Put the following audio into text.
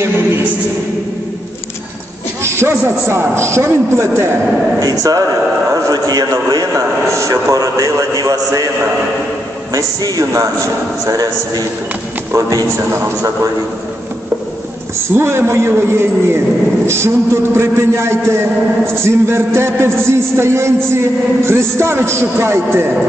Місці. Що за цар? Що він плете? І царю, кажуть, є новина, що породила діва сина, Месію наче, царя світу, обіцяного в заповіті. Слуги мої воєнні, шум тут припиняйте, в цім вертепі, в цій стаєнці Христа відшукайте.